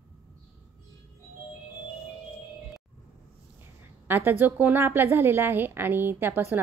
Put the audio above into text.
आता जो कोना आपला झालेला आहे आणि त्यापासून.